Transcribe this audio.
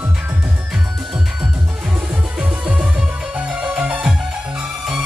(no speech)